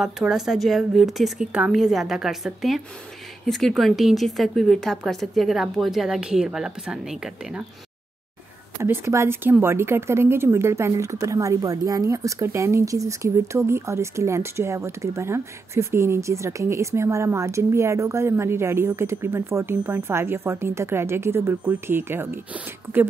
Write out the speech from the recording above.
आप थोड़ा सा जो है विड्थ इसकी कम या ज़्यादा कर सकते हैं। इसकी 20 इंचज़ तक भी विड्थ आप कर सकते हैं अगर आप बहुत ज़्यादा घेर वाला पसंद नहीं करते ना। अब इसके बाद इसकी हम बॉडी कट करेंगे। जो मिडल पैनल के ऊपर हमारी बॉडी आनी है उसका 10 इंचज़ उसकी विड्थ होगी और इसकी लेंथ जो है वो तकरीबन हम 15 इंचज़ रखेंगे। इसमें हमारा मार्जिन भी ऐड होगा, हमारी रेडी होकर तकरीबन 14.5 या 14 तक रह जाएगी तो बिल्कुल ठीक होगी, क्योंकि।